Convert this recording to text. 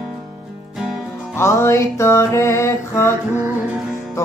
আইতাৰে সাধু।